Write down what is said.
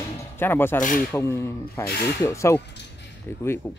Chắc là bonsai Huy không phải giới thiệu sâu thì quý vị cũng.